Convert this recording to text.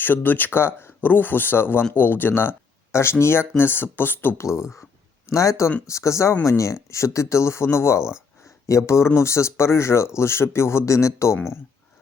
Що дочка Руфуса Ван Олдіна аж ніяк не з поступливих. Найтон сказав мені, що ти телефонувала. Я повернувся з Парижа лише півгодини тому.